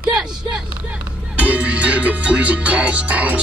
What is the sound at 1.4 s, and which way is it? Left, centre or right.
Music, right.